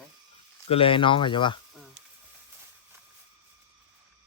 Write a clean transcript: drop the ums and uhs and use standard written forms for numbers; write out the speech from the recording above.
ก็เลยให้น้องเขาใช่ปะ เออ